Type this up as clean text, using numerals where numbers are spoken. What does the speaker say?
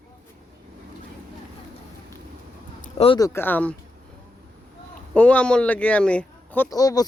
ও দুঃখ আম, ও আমর লাগে আমি কত।